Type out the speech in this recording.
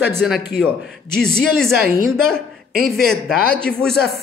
Está dizendo aqui, ó. Dizia-lhes ainda: em verdade vos